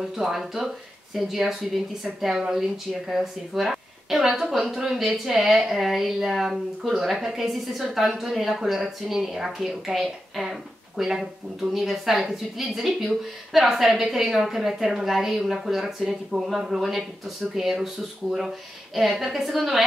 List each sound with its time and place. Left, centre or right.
0.1 s a woman's voice: centre